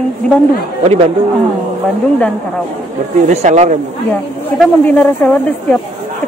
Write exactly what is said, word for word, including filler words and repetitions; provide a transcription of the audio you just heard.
Di Bandung. Oh, di Bandung. Hmm, Bandung dan Karawang. Berarti reseller ya, Bu? Ya, kita membina reseller di setiap.